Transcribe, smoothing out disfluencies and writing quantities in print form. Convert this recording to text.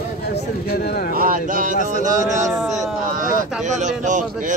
نفس الكلام.